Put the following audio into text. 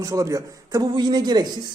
olabiliyor. Tabi bu yine gereksiz.